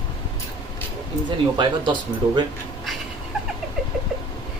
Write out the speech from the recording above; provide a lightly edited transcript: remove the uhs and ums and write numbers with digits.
इनसे नहीं हो पाएगा, 10 मिनट हो गए।